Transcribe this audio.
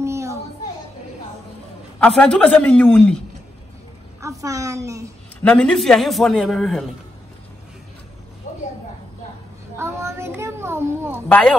Afranti wopɛ sɛ menyi wo nni? Afaane. Na me ne fie ahefoɔ ne yɛbɛhwehwɛ me. Ɔwɔ me ne mɔmɔ. Baayɛ.